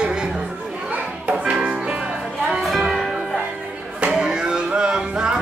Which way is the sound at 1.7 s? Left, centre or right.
Centre.